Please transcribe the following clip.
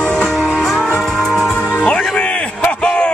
Look at me!